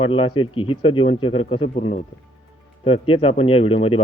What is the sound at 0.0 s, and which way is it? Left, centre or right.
Speech, centre.